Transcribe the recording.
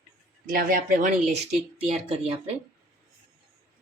એટલે હવે આપણે વણી લઈ સ્ટીક તૈયાર કરીએ આપણે.